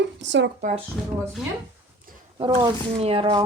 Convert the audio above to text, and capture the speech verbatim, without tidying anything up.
сорок перший розмір. Розмір.